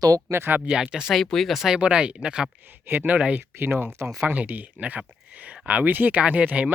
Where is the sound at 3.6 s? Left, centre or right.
Right.